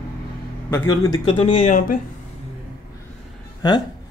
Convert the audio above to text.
बाकी और कोई दिक्कत तो नहीं है यहाँ पे? हैं?